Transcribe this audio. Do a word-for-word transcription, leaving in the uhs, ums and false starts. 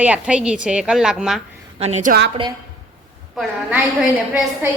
તૈયાર થઈ ગઈ છે એ કલાકમાં. અને જો આપણે પણ નાહી ધોઈને ફ્રેશ થઈ.